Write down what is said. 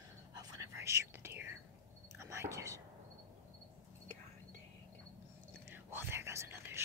Of whenever I shoot the deer. I might just... God dang. Well, there goes another.